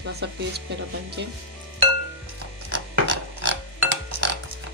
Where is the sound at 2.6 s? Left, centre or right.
Right.